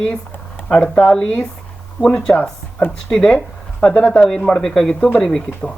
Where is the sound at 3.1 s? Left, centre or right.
Centre.